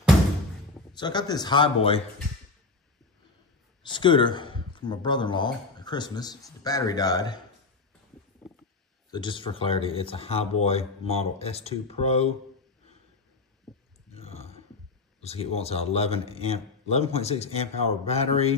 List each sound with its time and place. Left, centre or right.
0.9 s a man's voice: centre
3.8 s a man's voice: centre
9.1 s a man's voice: centre
13.7 s a sound: centre
14.1 s burping: left
15.2 s a man's voice: left